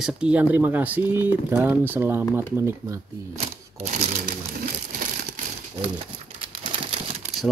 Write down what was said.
Sekian, terima kasih dan selamat menikmati kopinya. Ini mana? Oh, ini.